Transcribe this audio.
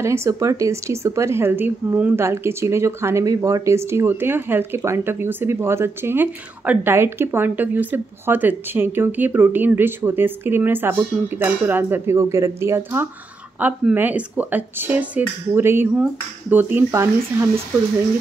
रहे हैं super tasty super healthy मूंग दाल के चीले, जो खाने में भी बहुत टेस्टी होते हैं और हेल्थ के point of view से भी बहुत अच्छे हैं और डाइट के point of view से बहुत अच्छे हैं, क्योंकि ये प्रोटीन रिच होते हैं। इसके लिए मैंने साबुत मूंग की दाल को रात भर भिगो के रख दिया था। अब मैं इसको अच्छे से धो रही हूँ। 2-3 पानी से हम इसको धोएंगे।